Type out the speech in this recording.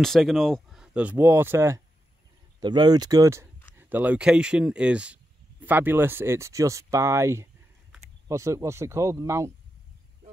Signal, there's water, the road's good, the location is fabulous. It's just by, what's it called? Mount